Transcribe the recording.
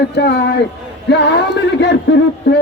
চাই যে আওয়ামী লীগের বিরুদ্ধে।